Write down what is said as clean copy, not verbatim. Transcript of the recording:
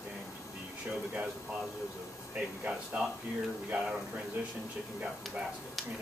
Game? Do you show the guys the positives of, hey, we got to stop here, we got out on transition, Chicken got to the basket? I mean,